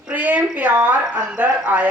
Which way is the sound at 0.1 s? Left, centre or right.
Right.